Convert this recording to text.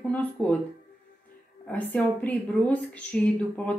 Cunoscut. Se opri brusc și, după o